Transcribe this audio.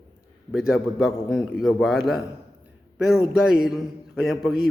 May dapat ba akong ikabahala? Pero dahil sa kanyang pag-ibig,